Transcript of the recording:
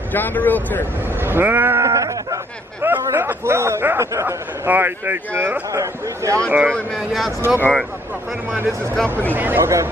John the Realtor. Covering up the plug. All right, thanks, man. Y'all enjoy, man. Yeah, it's local. All right. A friend of mine is his company. Okay.